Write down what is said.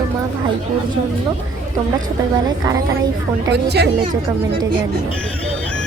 মা ভাইপোর জন্য। তোমরা ছোটোবেলায় কারা কারা এই ফোনটা নিয়ে খেলেছো কমেন্টে জানিও।